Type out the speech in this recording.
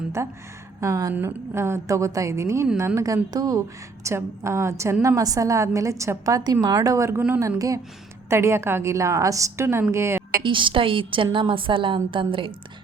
ಅಂತ ತಗೋತಾ ಇದ್ದೀನಿ. ನನಗಂತೂ ಚೆನ್ನ ಮಸಾಲ ಆದಮೇಲೆ ಚಪಾತಿ ಮಾಡೋವರೆಗೂ ನನಗೆ ತಡೆಯೋಕ್ಕಾಗಿಲ್ಲ, ಅಷ್ಟು ನನಗೆ ಇಷ್ಟ ಈ ಚೆನ್ನ ಮಸಾಲ ಅಂತಂದರೆ.